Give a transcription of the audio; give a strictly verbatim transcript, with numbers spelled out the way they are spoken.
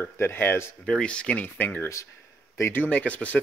that has very skinny fingers. They do make a specific